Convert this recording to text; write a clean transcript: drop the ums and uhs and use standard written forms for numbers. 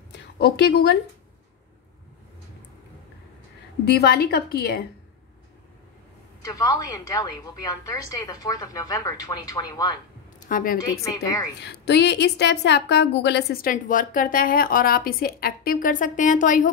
Okay Google, Diwali कब की है? Diwali in Delhi will be on Thursday, the 4th of November 2021. आप यहाँ पे देख सकते हैं। तो ये इस टाइप से आपका Google assistant work करता है और आप इसे एक्टिव कर सकते हैं। तो I hope.